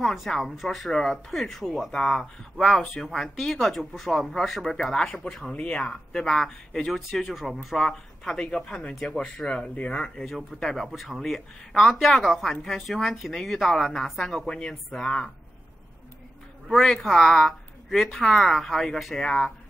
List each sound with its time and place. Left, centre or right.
0.0 s speech: centre
1.9 s speech: centre
3.0 s speech: centre
6.2 s speech: centre
7.8 s speech: centre
14.5 s speech: centre
16.7 s speech: centre